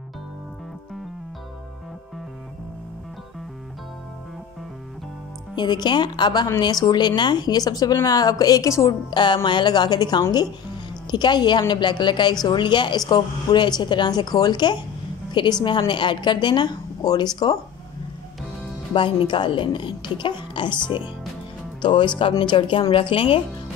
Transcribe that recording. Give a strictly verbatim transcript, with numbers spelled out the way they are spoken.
ये देखें, अब हमने सूट लेना है। ये सबसे पहले मैं आपको एक ही सूट माया लगा के दिखाऊंगी, ठीक है। ये हमने ब्लैक कलर का एक सूट लिया है, इसको पूरे अच्छे तरह से खोल के फिर इसमें हमने ऐड कर देना और इसको बाहर निकाल लेना है, ठीक है, ऐसे। तो इसको अपने निचोड़ के हम रख लेंगे।